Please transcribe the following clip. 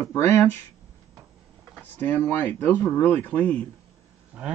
Branch. Stan White. Those were really clean.